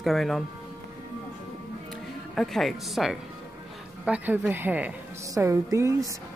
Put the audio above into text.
Going on. Okay, so back over here. So these